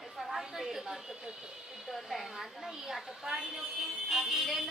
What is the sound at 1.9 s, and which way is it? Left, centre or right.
A woman's voice, centre.